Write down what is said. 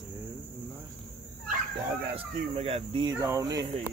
Yeah, it's nice. Yeah, I got excuse me, I got to dig on in here.